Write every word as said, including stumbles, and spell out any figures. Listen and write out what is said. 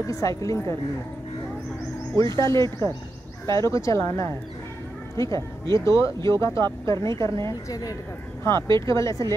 की साइकिलिंग करनी है, उल्टा लेट कर पैरों को चलाना है, ठीक है। ये दो योगा तो आप करने ही करने हैं। नीचे लेट कर। हाँ, पेट के बल ऐसे।